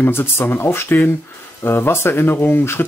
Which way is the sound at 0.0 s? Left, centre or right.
Left.